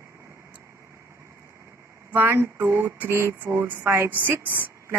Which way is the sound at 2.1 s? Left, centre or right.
Right.